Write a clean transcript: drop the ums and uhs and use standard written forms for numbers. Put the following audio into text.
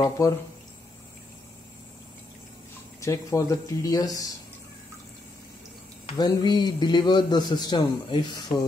Proper check for the TDS. When we deliver the system, if